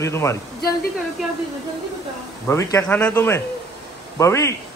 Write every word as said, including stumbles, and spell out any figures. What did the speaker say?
तुम्हारी। जल्दी करो, क्या देना, जल्दी बताओ। भवी, क्या खाना है तुम्हें? भवी।